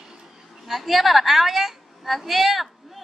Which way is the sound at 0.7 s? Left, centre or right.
Centre.